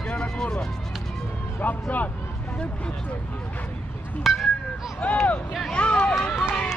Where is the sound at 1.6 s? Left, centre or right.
Left.